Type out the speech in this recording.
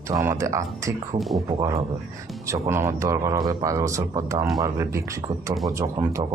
তো আমাদের আর্থিক খুব উপকার হবে। যখন আমার দরকার হবে, 5 বছর পর দাম বাড়বে, বিক্রি করতে পারবো যখন তখন।